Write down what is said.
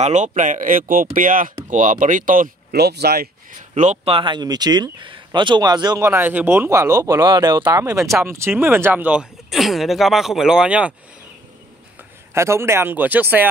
Lốp này Ecopia của Briton, lốp dày, lốp 2019. Nói chung là riêng con này thì 4 quả lốp của nó đều 80%, 90% rồi. Nên các bác không phải lo nhá. Hệ thống đèn của chiếc xe.